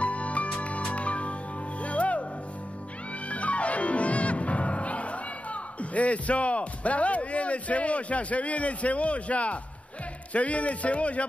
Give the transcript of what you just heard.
¡Bravo! ¡Eso! ¡Bravo! Se viene el cebolla, se viene el cebolla. Se viene el cebolla.